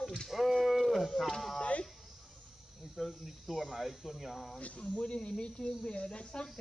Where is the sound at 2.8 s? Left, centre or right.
Centre.